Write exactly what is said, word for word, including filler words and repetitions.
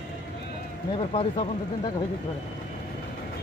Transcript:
না এবার পা দিয়ে চাপান দিন দেখা হয়ে যেতে পারে।